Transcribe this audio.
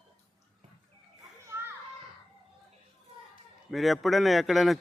మీరు ఎప్పుడైనా ఎక్కడైనా.